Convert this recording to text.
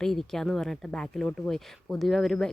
ഇരിക്കാമെന്ന് പറഞ്ഞിട്ട് ബാക്കിലോട്ട് പോയി. പൊതുവെ അവർ.